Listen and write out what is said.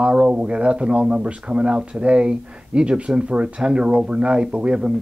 We'll get ethanol numbers coming out today. Egypt's in for a tender overnight, but we haven't